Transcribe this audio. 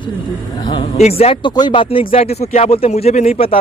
हाँ। एग्जैक्ट तो कोई बात नहीं, एग्जैक्ट इसको क्या बोलते हैं मुझे भी नहीं पता।